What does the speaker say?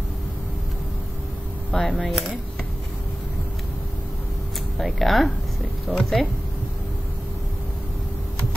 וואי, מה יהיה? רגע, ננסה לפתור את זה.